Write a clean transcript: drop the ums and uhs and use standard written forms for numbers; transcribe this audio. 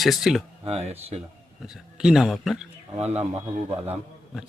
এসেছিল? হ্যাঁ, এসেছিল। আচ্ছা, কি নাম আপনার? আমার নাম মাহবুব আলম। আচ্ছা।